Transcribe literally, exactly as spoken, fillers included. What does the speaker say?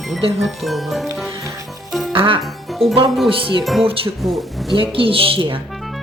Буде готова. А у бабусі, Мурчику, які ще?